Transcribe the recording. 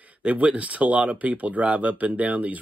They've witnessed a lot of people drive up and down these